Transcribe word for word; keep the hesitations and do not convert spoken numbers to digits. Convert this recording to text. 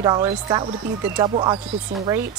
Dollars. That would be the double occupancy rate.